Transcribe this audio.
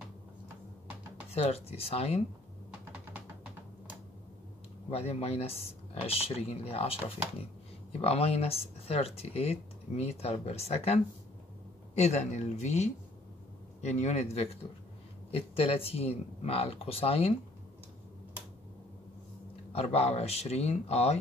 30 sine وبعدين minus 20 اللي هي 10 في 2، يبقى minus 38 meter per second. إذا ال V in unit vector، ال 30 مع ال cosine، 24 i.